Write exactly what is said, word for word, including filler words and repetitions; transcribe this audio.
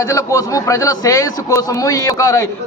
ప్రజల కోసము, ప్రజల శ్రేయస్సు కోసము ఈ యొక్క.